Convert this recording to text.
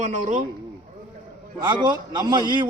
ಅವರು ಹಾಗೂ ನಮ್ಮ ಈ.